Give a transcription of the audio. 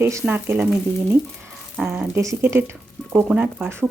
Fresh নারকেল আমি দিইনি, ডেসিকেটেড কোকোনাট বা।